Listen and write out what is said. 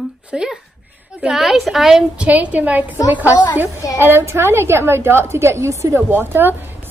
So yeah. Guys, I am changed in my swimming costume and I'm trying to get my dog to get used to the water.